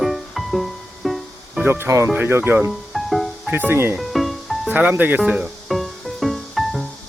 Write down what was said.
무적창원 반려견 필승이 사람 되겠어요.